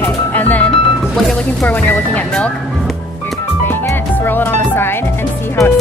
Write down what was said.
And then what you're looking for when you're looking at milk, you're going to bang it, swirl it on the side, and see how it